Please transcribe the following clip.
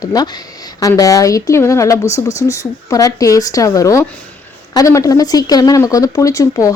மட்டும்தான் அந்த இட்லி வந்து நல்லா புசு புசுன்னு சூப்பராக டேஸ்ட்டாக வரும். அது மட்டும் இல்லாமல் சீக்கிரமாக நமக்கு வந்து புளிச்சும்.